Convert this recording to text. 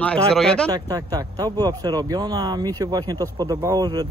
F01? Tak. To była przerobiona. Mi się właśnie to spodobało, że